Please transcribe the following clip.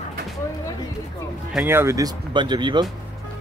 Hanging out with this bunch of people.